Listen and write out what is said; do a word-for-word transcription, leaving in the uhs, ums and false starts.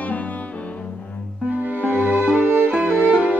(no speech)